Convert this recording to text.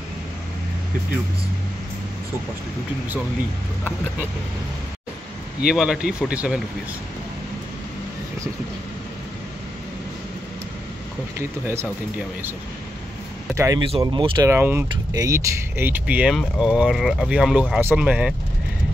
50 rupees, so costly. 50 rupees only. ये वाला T 47 rupees. Costly तो है साउथ इंडिया में ये सब। Time is almost around 8 PM और अभी हम लोग हासन में हैं।